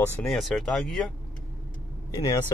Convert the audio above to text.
Posso nem acertar a guia e nem acertar.